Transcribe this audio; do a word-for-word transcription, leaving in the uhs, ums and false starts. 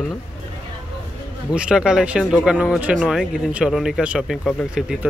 Booster collection, দোকান নং হচ্ছে নয়, গ্রিন স্মরণিকা শপিং কমপ্লেক্সের দ্বিতীয়।